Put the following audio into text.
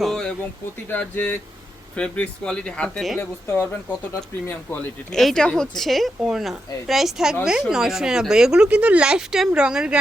এবং প্রতিটার যে fabrics quality হাতে পেলে বুঝতে পারবেন কতটা প্রিমিয়াম কোয়ালিটি। এইটা হচ্ছে ওড়না, প্রাইস থাকবে 999। এগুলো কিন্তু লাইফ টাইম রঙের।